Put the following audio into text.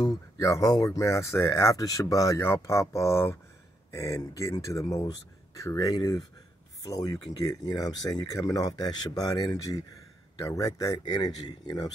Y'all homework, man. I said after Shabbat, y'all pop off and get into the most creative flow you can get. You know what I'm saying? You're coming off that Shabbat energy. Direct that energy, you know what I'm